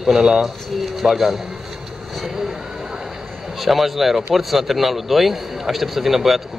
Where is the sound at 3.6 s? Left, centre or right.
Centre.